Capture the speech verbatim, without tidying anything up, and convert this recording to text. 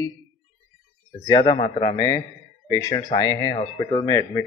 ज़्यादा मात्रा में पेशेंट्स आए हैं, हॉस्पिटल में एडमिट।